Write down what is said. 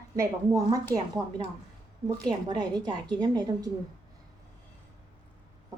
ได้บักม่วงมาแกล้มพร้อมพี่น้องบ่แกล้มบ่ได้เด้จ้ากินยามใดต้องกิน บัก